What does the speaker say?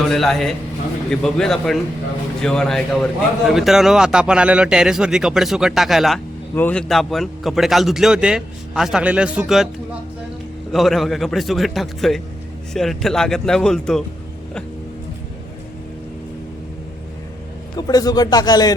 ठेवलेलं आहे ते बघूयात आपण जेवण आहे का वरती. तर मित्रांनो, आता आपण आलेलो टेरेसवरती कपडे सुकत टाकायला. बघू शकता आपण, कपडे काल धुतले होते, आज टाकलेले सुकत. गौऱ्या बघा, कपडे सुकत टाकतोय, शर्ट लागत नाही बोलतो. कपडे सुकत टाकायला.